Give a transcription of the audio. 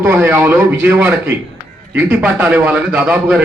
హయాంలో విజయవాడకి ఇంటి పట్టాలు ఇవ్వాలని దాదాపుగా.